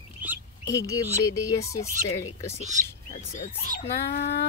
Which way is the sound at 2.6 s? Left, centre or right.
Right.